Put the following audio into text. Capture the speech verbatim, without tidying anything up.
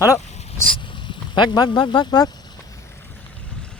હાલો, ભાગ ભાગ ભાગ ભાગ ભાગ.